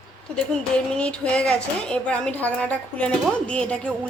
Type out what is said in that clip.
তো দেখুন 1.5 মিনিট হয়ে গেছে। এবার আমি ঢাকনাটা খুলে নেব, দিয়ে এটাকে।